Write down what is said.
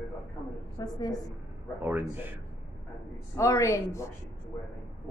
What's this? Orange. Orange.